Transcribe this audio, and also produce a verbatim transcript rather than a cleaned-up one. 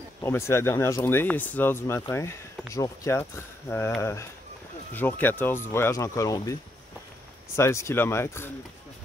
Bon, ben c'est la dernière journée, il est six heures du matin, jour quatre, euh, jour quatorze du voyage en Colombie, seize kilomètres.